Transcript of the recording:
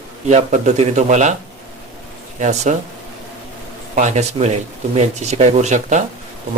या पद्धतीने तुम्हाला हे असं पाहण्यास मिळेल. तुम्ही यांच्याशी काय करू शकता. तुम्हाला.